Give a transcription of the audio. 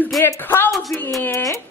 Get cozy in.